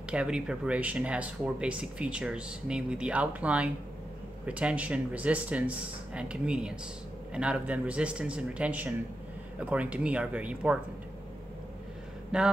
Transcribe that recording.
Cavity preparation has four basic features, namely the outline, retention, resistance, and convenience. And out of them, resistance and retention, according to me, are very important. Now,